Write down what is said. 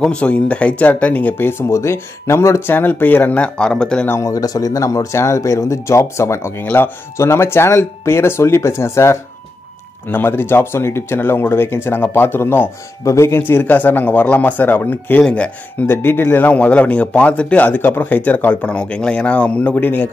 So இந்த ஹெச்ஆர்ட்ட நீங்கள் பேசும்போது நம்மளோட சேனல் பெயர் என்ன, ஆரம்பத்தில் நான் உங்ககிட்ட சொல்லியிருந்தேன், நம்மளோட சேனல் பெயர் வந்து ஜாப் 7 ஓகேங்களா. ஸோ நம்ம சேனல் பெயரை சொல்லி பேசுங்க சார். இந்த மாதிரி ஜாப்ஸ் ஒன் யூடியூப் சேனலில் உங்களோட வேகன்சி நாங்கள் பார்த்துருந்தோம், இப்போ வேகன்சி இருக்கா சார், நாங்கள் வரலாமா சார் அப்படின்னு கேளுங்க. இந்த டீட்டெயில் எல்லாம் முதல்ல நீங்கள் பார்த்துட்டு அதுக்கப்புறம் ஹெச்ஆர் கால் பண்ணணும் ஓகேங்களா. ஏன்னா முன்னக்கூட்டியே நீங்கள்